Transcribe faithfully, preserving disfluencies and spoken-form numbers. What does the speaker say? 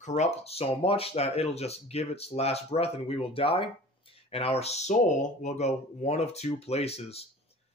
corrupt so much that it'll just give its last breath and we will die. And our soul will go one of two places.